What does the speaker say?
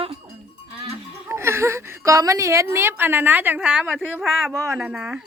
ก็มันนี่เฮ็ดนิบอันนั้นนะจังท้ามว่าถือผ้าบ่อันนั้นนะ